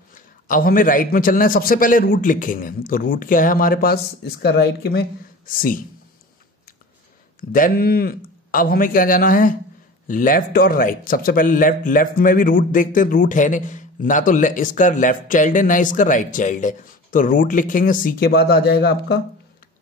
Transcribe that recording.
अब हमें राइट में चलना है, सबसे पहले रूट लिखेंगे। तो रूट क्या है हमारे पास इसका राइट के में सी। Then अब हमें क्या जाना है, लेफ्ट और राइट। सबसे पहले लेफ्ट, लेफ्ट में भी रूट देखते हैं, रूट है नहीं, ना तो इसका लेफ्ट चाइल्ड है ना इसका राइट चाइल्ड है, तो रूट लिखेंगे, सी के बाद आ जाएगा आपका।